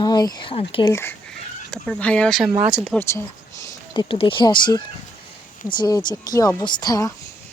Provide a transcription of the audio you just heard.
হয় আঙ্কেল, তারপর ভাইয়ারা সব মাছ ধরছে, তো একটু দেখে আসি যে যে কী অবস্থা।